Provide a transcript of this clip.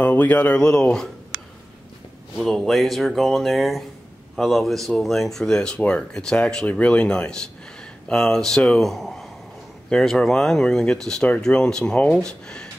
We got our little laser going there. I love this little thing for this work. It's actually really nice. So there's our line. We're going to get to start drilling some holes.